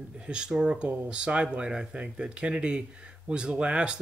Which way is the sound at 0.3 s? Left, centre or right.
Centre.